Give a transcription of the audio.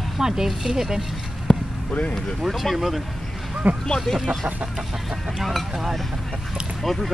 Come on, Dave. Let's get a hit, babe. What inning is it? Word to your mother. Come on, Davey. Oh, God.